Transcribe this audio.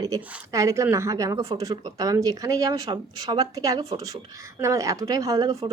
বাড়িতে। তাই দেখলাম না, আগে আমাকে ফটোশ্যুট করতে হবে। আমি যেখানেই যাই আমার সবার থেকে আগে ফটোশ্যুট, মানে আমার এতটাই ভালো লাগে ফটো।